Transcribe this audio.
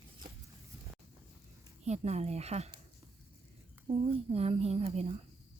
เห็ดหนาแหลค่ะ อุ้ยงามแฮงค่ะพี่น้อง